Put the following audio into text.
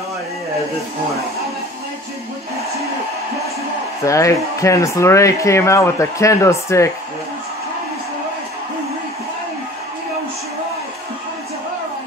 No idea at this point. So Candice LeRae came out with the kendo stick.